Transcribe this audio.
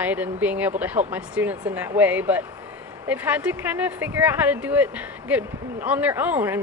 And being able to help my students in that way, but they've had to kind of figure out how to do it on their own. And